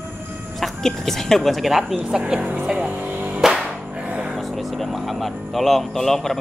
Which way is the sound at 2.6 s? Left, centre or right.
Centre.